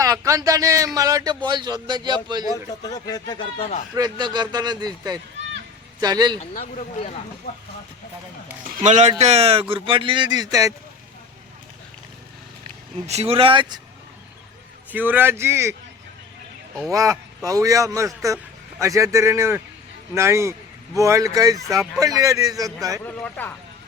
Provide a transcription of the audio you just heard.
आकांताने मला वाटतं बॉल शोधण्याच्या पलीकडे स्वतःचा प्रयत्न करताना. प्रयत्न करताना दिसत आहेत. चालेल, मला वाटतं गुरपाटलीले दिसत आहेत. शिवराज, शिवराजजी, वा, पाहूया. मस्त अशा तऱ्हेने. नाही, बॉल काही सापडलेला दिसत नाही.